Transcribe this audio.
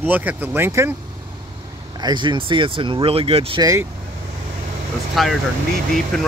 Look at the Lincoln. As you can see, it's in really good shape. Those tires are knee deep in